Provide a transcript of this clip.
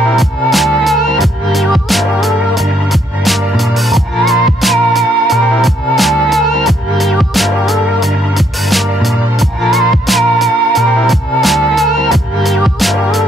(no speech)